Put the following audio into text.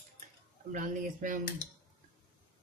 अब डाल देंगे इसमें हम।